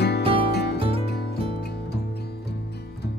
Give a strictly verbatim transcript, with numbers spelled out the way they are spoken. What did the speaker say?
(no speech)